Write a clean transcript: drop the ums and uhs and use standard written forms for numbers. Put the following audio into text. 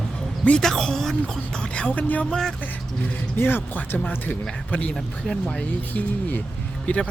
มีแต่คนคนต่อแถวกันเยอะมากเลย นี่แบบกว่าจะมาถึงนะ พอดีนัดเพื่อนไว้ที่พิพิธ